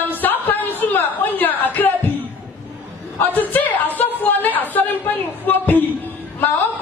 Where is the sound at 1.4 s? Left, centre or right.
Left.